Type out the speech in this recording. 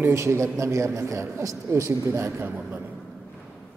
Minőséget nem érnek el. Ezt őszintén el kell mondani.